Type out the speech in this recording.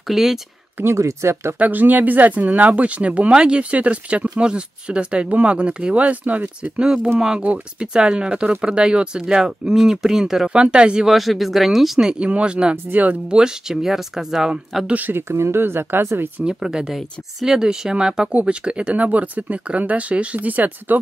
Вклеить книгу рецептов. Также не обязательно на обычной бумаге все это распечатать. Можно сюда ставить бумагу на клеевой основе, цветную бумагу специальную, которая продается для мини-принтеров. Фантазии ваши безграничны, и можно сделать больше, чем я рассказала. От души рекомендую, заказывайте, не прогадаете. Следующая моя покупочка — это набор цветных карандашей, 60 цветов.